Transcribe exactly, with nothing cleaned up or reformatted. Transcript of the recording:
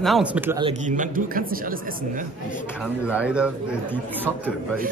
Nahrungsmittelallergien. Man, du kannst nicht alles essen, ne? Ich kann leider die Zotte, weil ich